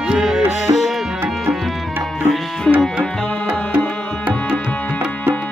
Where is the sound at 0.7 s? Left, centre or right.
Right.